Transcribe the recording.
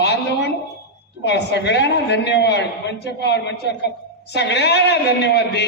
बांधवांनो, तुम्हाला सगळ्यांना धन्यवाद. मंचकार, मंचकार सगळ्यांना धन्यवाद.